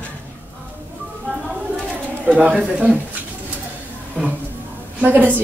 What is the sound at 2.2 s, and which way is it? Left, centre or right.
Speech, centre.